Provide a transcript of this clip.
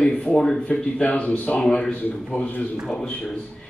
450,000 songwriters and composers and publishers.